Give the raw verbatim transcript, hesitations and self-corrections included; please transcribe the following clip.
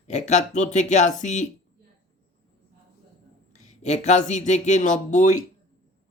একাত্তর থেকে আশি, একাশি থেকে নব্বই।